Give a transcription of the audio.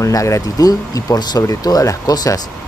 La gratitud y por sobre todas las cosas,